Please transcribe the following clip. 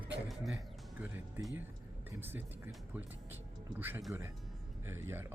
Ülkelerine göre değil, temsil ettikleri politik duruşa göre yer.